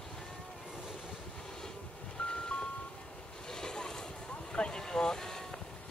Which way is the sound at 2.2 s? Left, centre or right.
Left.